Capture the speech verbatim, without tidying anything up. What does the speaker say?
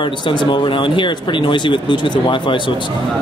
It sends them over. Now in here it's pretty noisy with Bluetooth and Wi-Fi, so it's